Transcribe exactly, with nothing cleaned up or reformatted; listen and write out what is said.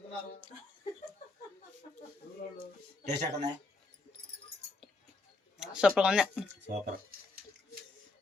Taste ఎట్టుంది? సూపర్గా ఉంది. సూపర్.